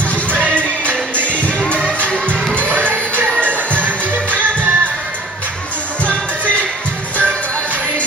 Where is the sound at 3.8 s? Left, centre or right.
Right.